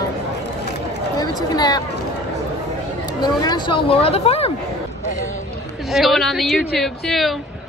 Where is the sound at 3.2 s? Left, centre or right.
Centre.